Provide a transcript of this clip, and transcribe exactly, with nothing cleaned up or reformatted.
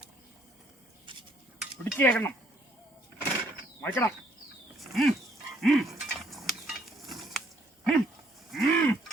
പിടിച്ചേക്കണം, വായിക്കണം. ഉം, ഉം. ഉം, ഉം.